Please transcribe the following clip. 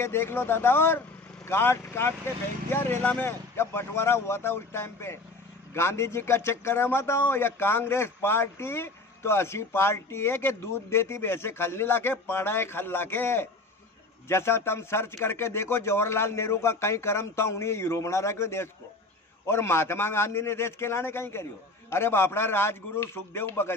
देख लो दादा, और काट काट के फेंक दिया रेला में जब बंटवारा हुआ था उस टाइम पे। गांधी जी का चक्कर में मत आओ। या कांग्रेस पार्टी तो ऐसी पार्टी है कि दूध देती भैंसे खल नी लाखे, पाड़ा खल लाखे। जैसा तम सर्च करके देखो, जवाहरलाल नेहरू का कई करम था, उन्हें हीरो बना रखे देश को। और महात्मा गांधी ने देश के लाने कई करियो? अरे बापड़ा राजगुरु, सुखदेव, भगत।